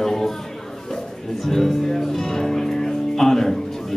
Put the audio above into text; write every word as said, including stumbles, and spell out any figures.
Wolf. It's an honor to be.